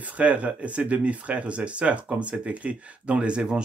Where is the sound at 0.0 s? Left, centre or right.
Right.